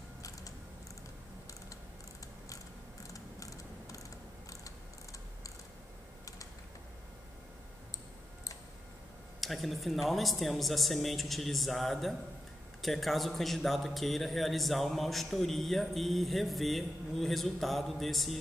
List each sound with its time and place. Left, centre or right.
2.5 s mechanisms: left
9.4 s a man's voice: centre